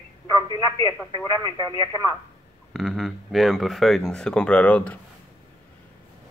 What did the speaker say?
Rompí una pieza, seguramente, olía quemado. Ujú. Bien, perfecto. Entonces comprar otro.